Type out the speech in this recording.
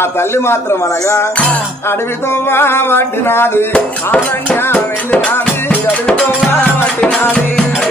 తల్లి మాత్రం అనగా అడవితో పట్టినాది ఆరణ్య వెళ్ళినాది, అడవితో పట్టినాది.